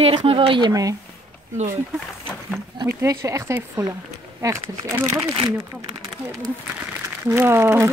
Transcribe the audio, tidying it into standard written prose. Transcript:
Verdedig me wel hiermee. Nee. Moet je deze echt even voelen. Echt, het is echt. Maar wat is hier nou grappig? Wow.